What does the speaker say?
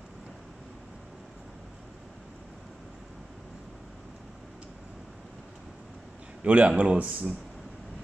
有两个螺丝。